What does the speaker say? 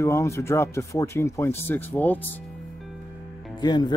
Ohms, we dropped to 14.6 volts. Again,